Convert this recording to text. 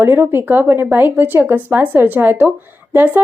Bolero pickup અને bike વચ્ચે અકસ્માત સર્જાયો હતો. દશા.